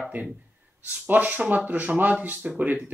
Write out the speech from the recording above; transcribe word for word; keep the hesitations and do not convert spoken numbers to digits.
পারতেন, স্পর্শ মাত্র সমাধিস্থ করে দিতে।